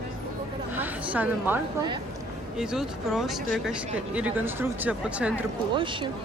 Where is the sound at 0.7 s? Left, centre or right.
Centre.